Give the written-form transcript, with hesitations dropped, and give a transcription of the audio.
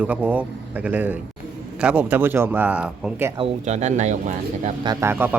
ดูครับผมไปกันเลย ครับผมท่านผู้ชมผมแกะเอาวงจรด้านในออกมานะครับหน้าตาก็ประ